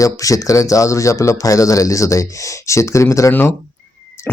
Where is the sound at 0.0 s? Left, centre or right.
Left.